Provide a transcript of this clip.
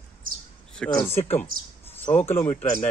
Sikkim. 100 kilometre ہے۔